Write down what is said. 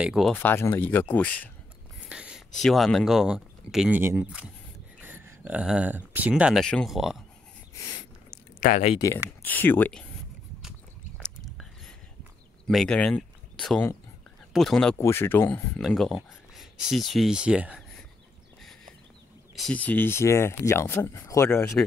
美国发生的一个故事，希望能够给您平淡的生活带来一点趣味。每个人从不同的故事中能够吸取一些养分，或者是。